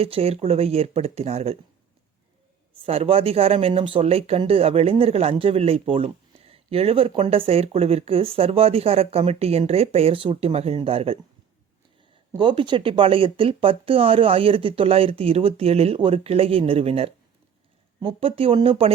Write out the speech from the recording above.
செயற்குழுவை ஏற்படுத்தினார்கள். சர்வாதிகாரம் என்னும் சொல்லைக் கண்டு அவ்விளைஞர்கள் அஞ்சவில்லை போலும். எழுவர் கொண்ட செயற்குழுவிற்கு சர்வாதிகார கமிட்டி என்றே பெயர் சூட்டி மகிழ்ந்தார்கள். கோபிச்செட்டிப்பாளையத்தில் 10/6/1927 ஒரு கிளையை நிறுவினர். 31.